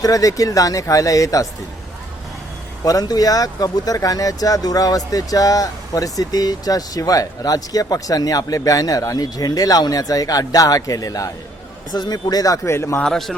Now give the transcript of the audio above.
देखील दाणे खायला येत असतील, परंतु या कबूतरखान्याच्या दुरावस्थेच्या परिस्थितीच्या शिवाय राजकीय पक्षांनी आपले बॅनर आणि झेंडे लावण्याचा एक अड्डा हा केलेला आहे. तसंच मी पुढे दाखवेल महाराष्ट्र.